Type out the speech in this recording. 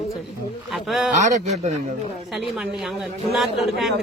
சொல்லி. அப்ப யாரை கேட்ட நீங்க? சலீம் அண்ணி அங்க சுண்ணாத்துல ஒரு கேம்ப்.